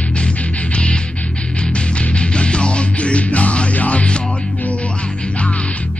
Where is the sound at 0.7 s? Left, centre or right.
Left.